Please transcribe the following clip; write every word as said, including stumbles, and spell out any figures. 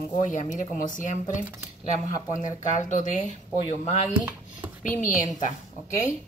Goya, mire, como siempre, le vamos a poner caldo de pollo Maggi, pimienta, ¿ok?